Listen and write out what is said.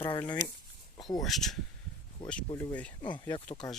Правильно, він хвощ. Хвощ польовий. Ну, як хто каже.